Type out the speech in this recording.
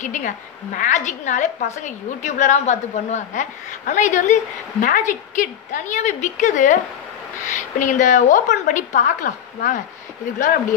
கிட்டுங்க. மேஜிக்னாலே பசங்க யூடியூப்ல தான் பார்த்து பண்ணுவாங்க. ஆனால் இது வந்து மேஜிக் கிட் தனியாகவே விற்குது. இப்போ நீங்கள் இந்த ஓப்பன் பண்ணி பார்க்கலாம் வாங்க. இதுக்குள்ளார அப்படி.